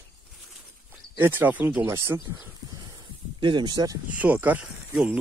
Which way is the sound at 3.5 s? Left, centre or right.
Right.